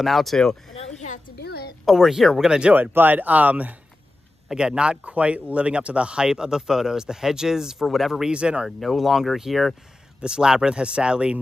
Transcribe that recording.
Out to. I know we have to do it. Oh, we're here. We're going to do it. But again, not quite living up to the hype of the photos. The hedges, for whatever reason, are no longer here. This labyrinth has sadly